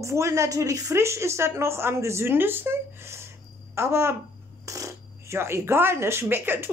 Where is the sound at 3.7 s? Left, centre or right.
Right.